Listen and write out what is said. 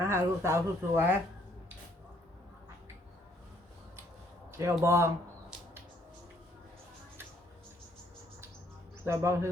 นะคะลูกสาวสุดสวย เจียวบอง เจียวบอง.